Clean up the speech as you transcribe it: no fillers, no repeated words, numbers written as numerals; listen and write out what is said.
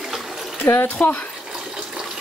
3.